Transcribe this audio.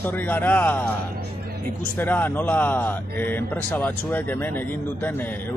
Etorri gara ikustera nola enpresa batzuek hemen egin duten.